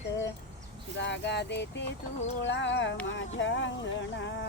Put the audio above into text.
जागा देते तुळा माझ्या अंगणात.